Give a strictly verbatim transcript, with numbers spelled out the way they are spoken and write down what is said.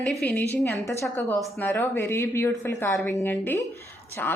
Finishing ఎంత చక్కగా వస్తున్నారో, very beautiful carving అండి. చాలా.